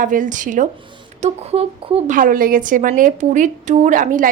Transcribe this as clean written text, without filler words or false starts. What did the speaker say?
Travel ছিল। তো খুব খুব ভালো লেগেছে, মানে পুরীর ট্যুর আমি।